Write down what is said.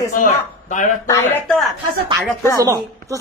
什么？ Director，他是 director。这是什么？这。